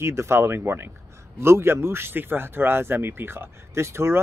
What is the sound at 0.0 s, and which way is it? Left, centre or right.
Speech, right.